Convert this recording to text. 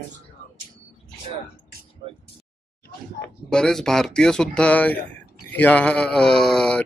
बरेच भारतीय सुद्धा या.